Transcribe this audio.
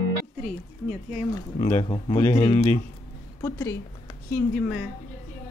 Путри. Нет, я ему говорю. देखो मुझे हिंदी। पुत्री हिंदी में।